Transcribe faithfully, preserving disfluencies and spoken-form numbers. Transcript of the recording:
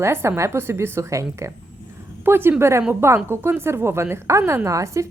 Саме по собі сухеньке. Потім беремо банку консервованих ананасів.